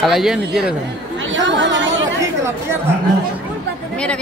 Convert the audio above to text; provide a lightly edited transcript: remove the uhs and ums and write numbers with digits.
A la Jenny, tírese. Mire.